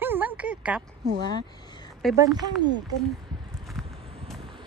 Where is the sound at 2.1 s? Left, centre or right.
Centre.